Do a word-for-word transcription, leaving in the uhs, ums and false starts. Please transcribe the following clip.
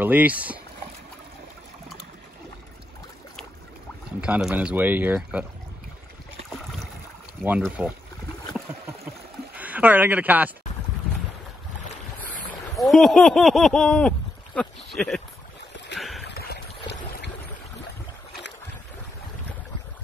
Release. I'm kind of in his way here, but wonderful. All right, I'm gonna cast. Oh, shit.